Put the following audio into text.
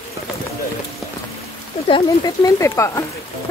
Sudah mintip-mintip, Pak.